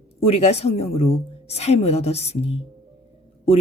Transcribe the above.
우리가 성령으로 삶을 얻었으니.